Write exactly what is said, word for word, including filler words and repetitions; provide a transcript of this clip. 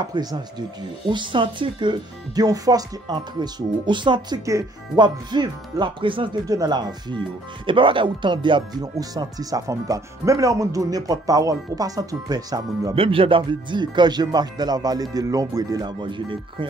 Présence de Dieu. Ou senti que gen une force qui entre sur vous. Ou senti que vous vivre la présence de Dieu dans la vie. Et pas bagay ou tande ap di non, ou senti sa femme pas. Même là on moun dit n'importe parole, ou pas senti ou peur ça moun yo. Même Jean David dit, quand je marche dans la vallée de l'ombre et de la mort, je ne crains.